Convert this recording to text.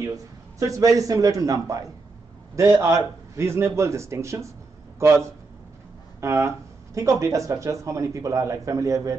Use. So it's very similar to NumPy. There are reasonable distinctions because think of data structures. How many people are like familiar with